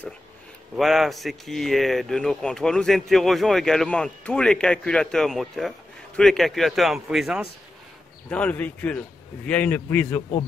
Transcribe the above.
Voilà ce qui est de nos contrôles. Nous interrogeons également tous les calculateurs moteurs, tous les calculateurs en présence dans le véhicule via une prise.